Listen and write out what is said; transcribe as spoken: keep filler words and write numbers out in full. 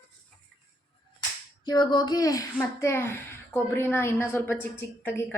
ಇವಾಗ ಹೋಗಿ ಮತ್ತೆ ಕೊಬ್ಬರಿನ ಇನ್ನೂ ಸ್ವಲ್ಪ ಚಿಕ್ಕ ಚಿಕ್ಕದಾಗಿ.